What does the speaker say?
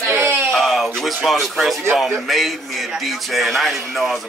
Wishbone and Krayzie Bone made me a DJ, and I didn't even know I was a